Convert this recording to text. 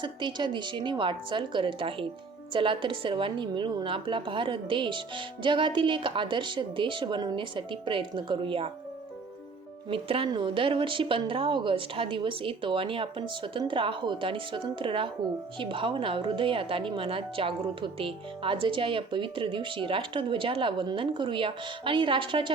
सत्तेच्या दिशेने वाटचाल करत आहेत. चला तर सर्वांनी मिळून आपला भारत देश जगातील एक आदर्श देश बनवण्यासाठी प्रयत्न करूया. मित्रांनो, दरवर्षी 15 ऑगस्ट हा दिवस येतो आणि आपण स्वतंत्र आहोत आणि स्वतंत्र राहू ही भावना हृदयात आणि मनात जागृत होते. आजच्या या पवित्र दिवशी राष्ट्रध्वजाला वंदन करूया आणि राष्ट्राच्या.